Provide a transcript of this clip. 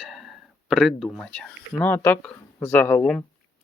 Придумати. Ну, а так, загалом.